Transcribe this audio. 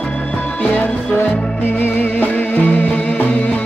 Pienso en ti.